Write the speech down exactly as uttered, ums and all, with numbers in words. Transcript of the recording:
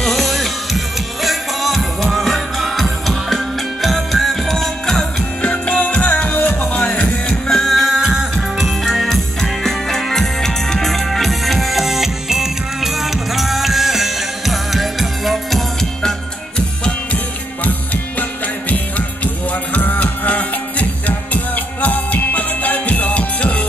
ยเอ้ยมาว่า ก็แต่ของเขาของเราก็ไม่แม่ ของเราไทยไปเรื่องหลอกมองดันยิ่งฟังยิ่งฟังเมื่อใจพี่ข้างควรหา ยิ่งอยากเมืองลองเมื่อใจพี่หลอกเชื่อ